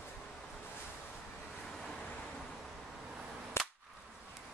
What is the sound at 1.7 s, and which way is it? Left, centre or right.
Vehicle, centre.